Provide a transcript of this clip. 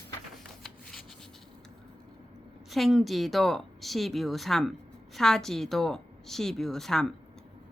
생지도 10유삼, 사지도 10유삼.